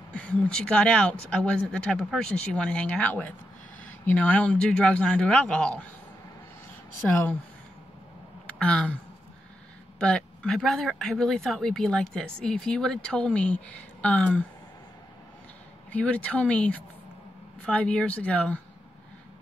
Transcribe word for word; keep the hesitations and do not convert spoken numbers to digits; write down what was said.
When she got out, I wasn't the type of person she wanted to hang out with. You know, I don't do drugs and I don't do alcohol. So, um, but my brother, I really thought we'd be like this. If you would have told me, um, if you would have told me five years ago.